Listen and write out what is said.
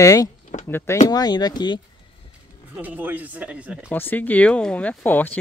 Hein? Ainda tem um ainda aqui. Moisés, aí. Conseguiu, o homem é forte.